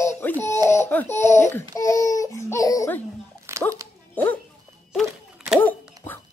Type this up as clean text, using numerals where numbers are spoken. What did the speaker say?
おいで。はい、いく。はい。お、お、お、お。